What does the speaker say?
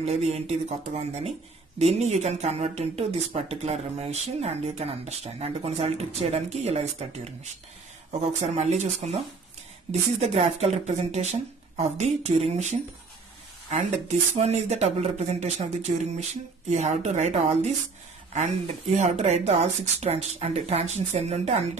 లేదు ఏంటి ఇది కొత్తగా ఉందని. దీన్ని you can convert into this particular machine and you can understand. అంటే కొన్నిసార్లు ట్రిక్ చేయడానికి ఇలా ఇస్తారు ట్యూరింగ్ మిషన్. ఒక్కొక్కసారి మళ్ళీ చూసుకుందాం. This is the graphical representation of the Turing machine and this one is the tuple representation of the Turing machine. You have to write all this and you have to write the all six transitions. అంటే transitions ఎన్ని ఉంటే అన్ని.